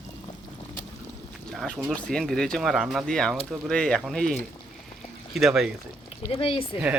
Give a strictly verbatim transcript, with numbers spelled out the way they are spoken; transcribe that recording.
যা সুন্দর সেন্ট বেরিয়েছে মা রান্না দিয়ে, আমার তো করে এখনই খিদা পেয়ে গেছে। খিদে পেয়ে গেছে।